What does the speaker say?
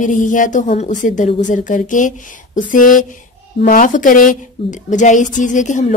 रही है तो हम उसे दरगुजर करके उसे माफ़ करें, बजाय इस चीज़ के कि हम।